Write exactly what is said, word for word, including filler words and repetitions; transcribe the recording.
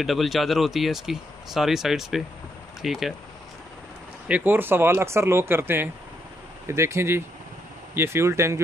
Double चादर होती है इसकी सारी साइड्स पे, ठीक है। एक और सवाल अक्सर लोग करते हैं कि देखें जी, ये फ्यूल टैंक जो।